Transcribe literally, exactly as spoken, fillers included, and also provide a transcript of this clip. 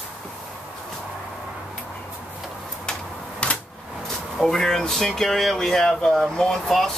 Over here in the sink area, we have a Moen faucet.